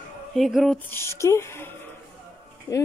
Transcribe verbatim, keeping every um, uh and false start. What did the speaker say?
Игрушки.